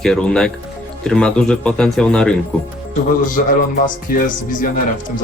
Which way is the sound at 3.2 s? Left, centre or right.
Left.